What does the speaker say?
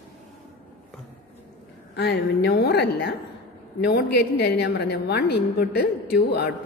നോറല്ല, not ഗേറ്റിന്റെ കാര്യം ഞാൻ പറഞ്ഞ 1 input 2 output.